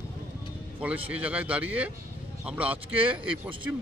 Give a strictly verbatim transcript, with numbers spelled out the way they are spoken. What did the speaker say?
ফলে সেই জায়গায় দাঁড়িয়ে আমরা আজকে এই পশ্চিম।